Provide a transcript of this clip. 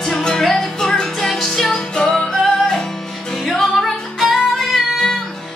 I'm ready for abduction, boy. You're an alien.